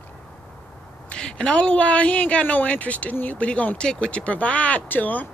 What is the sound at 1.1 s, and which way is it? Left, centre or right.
A man's voice, centre.